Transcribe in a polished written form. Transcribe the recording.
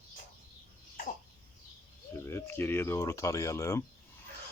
Evet, geriye doğru tarayalım.